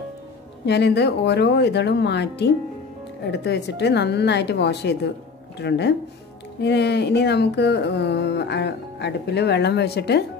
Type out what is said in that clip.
ഞാനിത് ഓരോ ഇതളും മാറ്റി എടുത്ത് വെച്ചിട്ട് നന്നായിട്ട് വാഷ് ചെയ്തിട്ടുണ്ട്. ഇനി നമുക്ക് അടുപ്പിൽ വെള്ളം വെച്ചിട്ട്.